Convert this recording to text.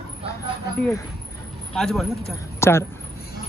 5 ball ना की 4? 4.